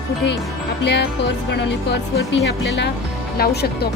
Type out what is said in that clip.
कुठे आपल्या पर्स बनवली, पर्सवरती हे आपल्याला लावू शकतो.